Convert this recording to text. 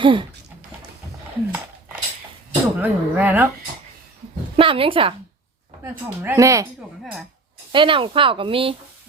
สุกแล้วอยู่แม่เนาะ น้ำยังสะ แม่ผมได้ แน่ สุกใช่ไหม เอ้ยน้ำมะพร้าวก็มี